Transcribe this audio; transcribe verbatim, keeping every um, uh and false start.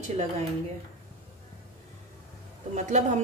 लगाएंगे। तो मतलब हम।